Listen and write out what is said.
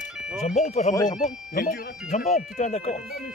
Jambon ou pas jambon? Ouais, jambon. Jambon, jambon, putain, d'accord.